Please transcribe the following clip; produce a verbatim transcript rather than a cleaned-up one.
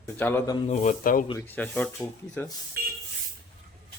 તો ચાલો તમને બતાવું કે રિક્ષા શોર્ટ ઠોકી છે.